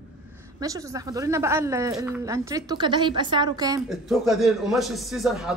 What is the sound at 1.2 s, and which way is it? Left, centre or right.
A woman's voice, centre.